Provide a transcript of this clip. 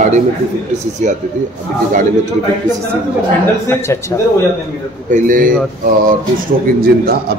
गाड़ी में 250 सीसी आती थी, अभी की गाड़ी में 350 सीसी इंजन आता है। अच्छा। पहले 2 स्ट्रोक इंजन था।